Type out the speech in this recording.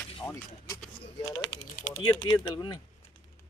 అవును, తీయాలా? తీయద్దు, తీయద్దు, అలాగున్నాయి.